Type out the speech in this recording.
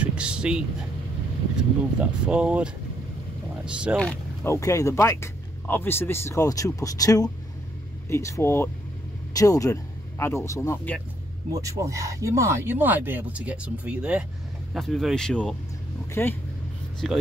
Seat. Just move that forward like so. Okay, the back, obviously this is called a 2+2. It's for children. Adults will not get much. Well, you might be able to get some feet there. You have to be very short. Okay, so you've got